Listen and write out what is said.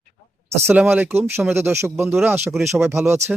আসসালামু আলাইকুম সম্মানিত দর্শক বন্ধুরা, আশা করি সবাই ভালো আছেন।